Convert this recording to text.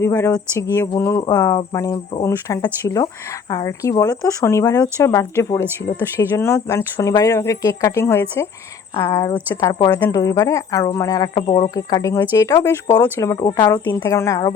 রবিবারে হচ্ছে গিয়ে বনুর মানে অনুষ্ঠানটা ছিল। আর কি বলো তো, শনিবারে হচ্ছে ওর বার্থডে পড়েছিল, তো সেই জন্য মানে শনিবারের একটা কেক কাটিং হয়েছে। আর হচ্ছে তারপরের দিন রবিবারে আরও মানে আর একটা বড় কেক কাটিং হয়েছে। এটাও বেশ বড় ছিল, বাট ওটা আরও 3 থেকে মানে আরও।